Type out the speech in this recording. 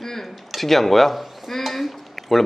특이한 거야? 음. 원래.